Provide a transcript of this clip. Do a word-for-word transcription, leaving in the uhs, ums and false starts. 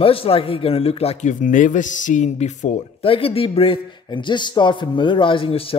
Most likely gonna look like you've never seen before. Take a deep breath and just start familiarizing yourself.